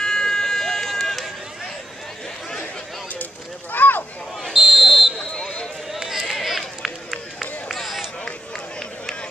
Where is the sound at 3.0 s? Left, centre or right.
Left.